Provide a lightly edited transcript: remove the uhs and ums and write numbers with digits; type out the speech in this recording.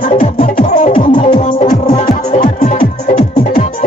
(no speech)